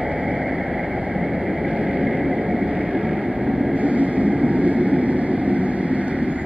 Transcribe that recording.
(no speech)